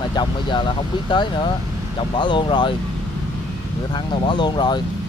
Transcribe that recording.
Mà chồng bây giờ là không biết tới nữa, chồng bỏ luôn rồi, người thân là bỏ luôn rồi.